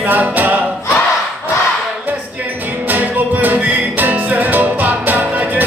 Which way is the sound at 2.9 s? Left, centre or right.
Right.